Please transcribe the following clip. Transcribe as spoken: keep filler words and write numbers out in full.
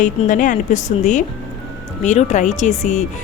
అవుతుందని అనిపిస్తుంది. మీరు ట్రై చేసి.